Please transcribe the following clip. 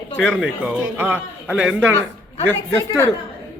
ചേർന്ന് നിൽക്കാവോ? അല്ല, എന്താണ് ജസ്റ്റ് ഒരു.